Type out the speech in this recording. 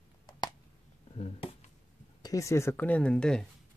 케이스에서 꺼냈는데.